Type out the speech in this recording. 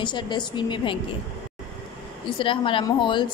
हमेशा डस्टबिन में फेंकें। इस तरह हमारा माहौल।